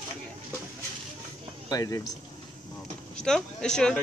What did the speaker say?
Что? Еще?